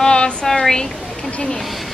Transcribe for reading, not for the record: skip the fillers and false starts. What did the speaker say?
Oh, sorry. Continue.